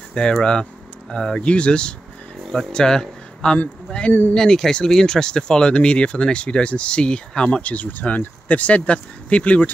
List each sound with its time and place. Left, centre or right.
0.1 s speech: centre
7.5 s speech: left